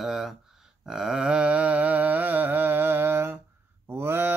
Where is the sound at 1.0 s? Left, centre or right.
Centre.